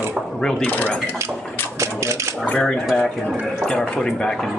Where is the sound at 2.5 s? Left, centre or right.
Centre.